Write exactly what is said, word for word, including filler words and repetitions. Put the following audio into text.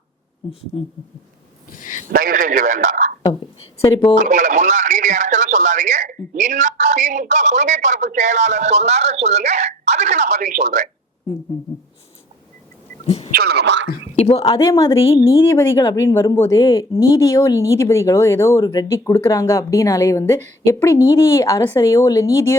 தயவு செஞ்சு வேண்டாம். ஓகே சார், இப்போ உங்களை முன்னாள் நீதி அரசர்னு சொல்லாதீங்க. இன்னா திமுக கொள்கை பரப்பு செயலாளர் சொன்னாரு சொல்லுங்க, அதுக்கு நான் பதில் சொல்றேன். ம், ம், ம். சொல்லுங்கம்மா. இப்போ அதே மாதிரி நீதிபதிகள் அப்படின்னு வரும்போது நீதியோ இல்லை நீதிபதிகளோ ஏதோ ஒரு வெர்டிக்ட் கொடுக்குறாங்க அப்படின்னாலே வந்து எப்படி நீதி அரசரையோ இல்லை நீதியோ.